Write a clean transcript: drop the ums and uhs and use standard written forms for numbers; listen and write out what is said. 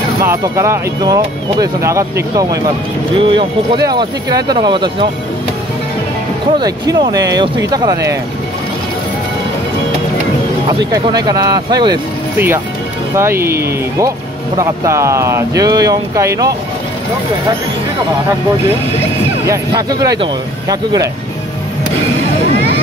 まあ後からいつものことですので上がっていくと思います。14、ここで合わせきられたのが私のこの台、昨日ね良すぎたからね。あと1回来ないかな。最後です。次が最後来なかった。14回の 120とか150？いや100ぐらいと思う。100ぐらい。